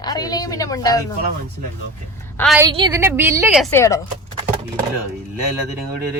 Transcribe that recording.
അറിയില്ലെങ്കിൽ പിന്നെ ഉണ്ടായിരുന്നു. ഇപ്പോഴാ മനസ്സിലായത്. ഓക്കെ. ആ, ഇനി ഇതിന്റെ ബില്ല് ഗസ് ചെയ്യടോ. ഇല്ല, എല്ലാത്തിനും കൂടി ഒരു